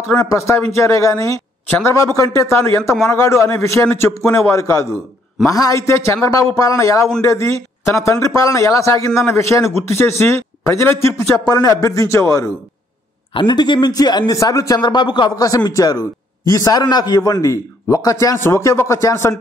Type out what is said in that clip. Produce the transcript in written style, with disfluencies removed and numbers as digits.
మాత్రమే ప్రస్తావించారే గాని చంద్రబాబు కంటే తాను ఎంత మొనగాడు అనే విషయాన్ని చెప్పుకునేవారు కాదు. మహా అయితే చంద్రబాబు పాలన ఎలా ఉండేది, తన తండ్రి పాలన ఎలా సాగిందన్న విషయాన్ని గుర్తు చేసి ప్రజలే తీర్పు చెప్పాలని అభ్యర్థించేవారు. అన్నిటికీ మించి అన్నిసార్లు చంద్రబాబుకు అవకాశం ఇచ్చారు, ఈసారి నాకు ఇవ్వండి, ఒక్క ఛాన్స్, ఒకే ఒక్క ఛాన్స్.